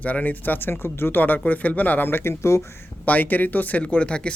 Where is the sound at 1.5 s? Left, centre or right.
Left.